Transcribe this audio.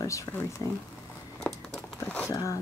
for everything. But